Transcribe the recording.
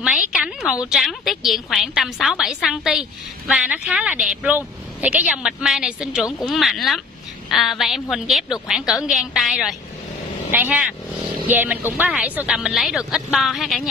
Mấy cánh màu trắng, tiết diện khoảng tầm 6-7 cm và nó khá là đẹp luôn. Thì cái dòng bạch mai này sinh trưởng cũng mạnh lắm. Và em Huỳnh ghép được khoảng cỡ gang tay rồi. Đây ha. Về mình cũng có thể sưu tầm mình lấy được ít bo ha cả nhà.